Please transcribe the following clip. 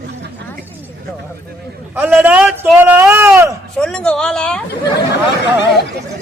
அல்லடா தோழா. சொல்லுங்க வாலா.